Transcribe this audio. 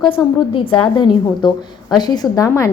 समृद्धीचा धनी होतो अशी सुद्धा मान्यता.